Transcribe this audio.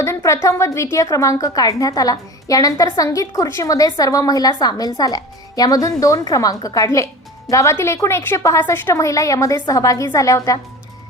मधून प्रथम व द्वितीय क्रमांक काढण्यात आला. यानंतर संगीत खुर्चीमध्ये सर्व महिला सामील झाल्या. यामधून दोन क्रमांक काढले. गावातील एकूण 165 महिला यामध्ये सहभागी झाल्या होत्या.